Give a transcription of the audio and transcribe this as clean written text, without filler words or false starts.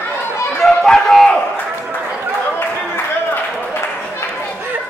Είμαι πάνω!